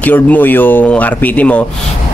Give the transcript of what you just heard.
Secured mo yung RPT mo.